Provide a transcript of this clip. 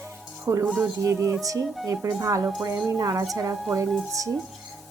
হলুদও দিয়ে দিয়েছি। এরপরে ভালো করে আমি নাড়াচাড়া করে নিচ্ছি।